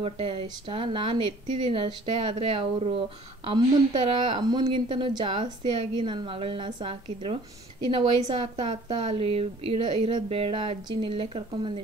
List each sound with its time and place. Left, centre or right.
0.0 s a woman's voice: right